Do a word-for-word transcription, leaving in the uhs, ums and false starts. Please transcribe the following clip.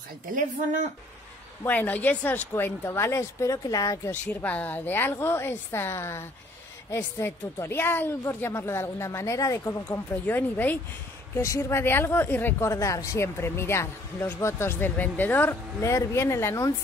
El teléfono. Bueno, y eso os cuento, ¿vale? Espero que, la, que os sirva de algo esta, este tutorial, por llamarlo de alguna manera, de cómo compro yo en eBay, que os sirva de algo y recordar siempre, mirar los votos del vendedor, leer bien el anuncio.